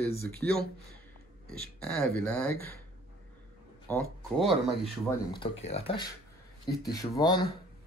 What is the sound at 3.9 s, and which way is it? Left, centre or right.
Speech, centre.